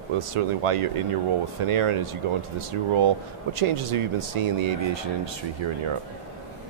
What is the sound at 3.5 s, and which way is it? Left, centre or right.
Speech, right.